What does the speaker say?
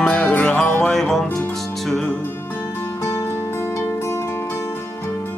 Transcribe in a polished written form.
Matter how I wanted to.